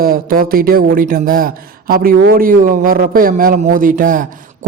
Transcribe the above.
துரத்திக்கிட்டே ஓடிட்டு இருந்தேன். அப்படி ஓடி வர்றப்ப என் மேலே மோதிட்டேன்.